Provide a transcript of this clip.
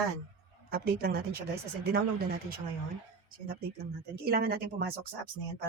Update lang natin siya, guys, kasi dinownload na natin siya ngayon. So, yun, update lang natin. Kailangan natin pumasok sa apps na yan para